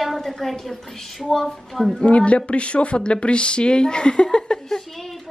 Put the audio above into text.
Такая для прыщов. Не для прыщов, а для прыщей. Да, для прыщей.